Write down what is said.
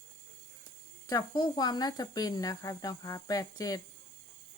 จับคู่ความน่าจะเป็นนะคะพี่น้องคะ87